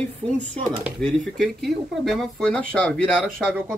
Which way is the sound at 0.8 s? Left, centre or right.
Centre.